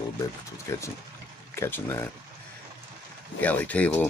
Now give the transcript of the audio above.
Little bit with catching that. Galley table.